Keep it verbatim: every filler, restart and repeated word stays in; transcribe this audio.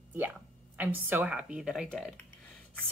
Yeah, I'm so happy that I did.